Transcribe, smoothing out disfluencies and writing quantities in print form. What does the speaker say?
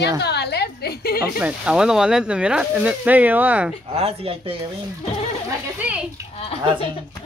Valente. Está bueno, Valente, mira, en el pegue va. Ah, sí, hay pegue, ven. ¿Verdad que sí? Ah, sí.